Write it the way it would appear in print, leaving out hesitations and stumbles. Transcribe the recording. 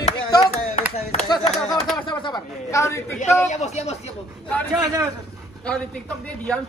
Di TikTok. Bisa. Sabar. Kalau di TikTok, Iya, bos, iya, bos, iya, bos. Kalau di TikTok dia diam.